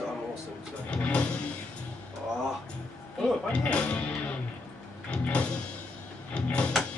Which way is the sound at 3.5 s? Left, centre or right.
Centre.